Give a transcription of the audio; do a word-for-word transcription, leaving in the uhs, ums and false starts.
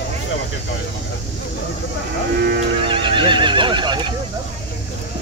Y entre todo está bien, ¿verdad?